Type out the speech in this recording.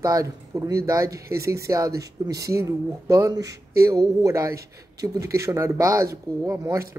Por unidade recenseadas, domicílio, urbanos e ou rurais, tipo de questionário básico ou amostra.